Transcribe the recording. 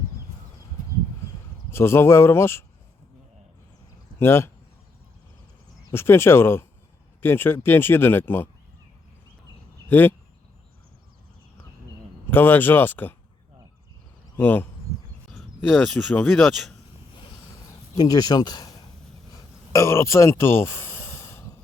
Co, znowu euro masz? Nie? Już 5 euro. 5 jedynek ma. I? Kawałek żelazka. No. Jest, już ją widać. 50 eurocentów.